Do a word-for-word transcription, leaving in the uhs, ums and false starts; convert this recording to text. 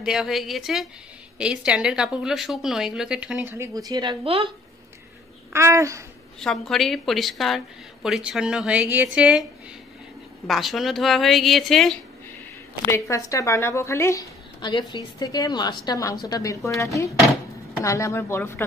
দেওয়া হয়ে গিয়েছে। এই স্ট্যান্ডের কাপড়গুলো শুকনো, এগুলোকে একটুখানি খালি গুছিয়ে রাখবো। আর সব ঘরেই পরিষ্কার পরিচ্ছন্ন হয়ে গিয়েছে, বাসনও ধোয়া হয়ে গিয়েছে। ব্রেকফাস্টটা বানাবো খালি। আগে ফ্রিজ থেকে মাছটা মাংসটা বের করে রাখি, নাহলে আমার বরফটা।